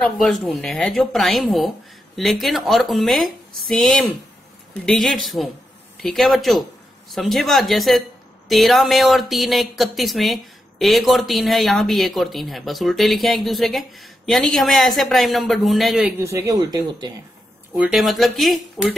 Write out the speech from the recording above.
Numbers ढूंढने हैं जो प्राइम हो लेकिन और उनमें सेम डिजिट्स हो। ठीक है बच्चों, समझे बात? जैसे 13 में और 3 31 में 1 और 3 है, यहां भी 1 और 3 है, बस उल्टे लिखे हैं एक दूसरे के। यानी कि हमें ऐसे प्राइम नंबर ढूंढने हैं जो एक दूसरे के उल्टे होते हैं। उल्टे मतलब कि उल्टे।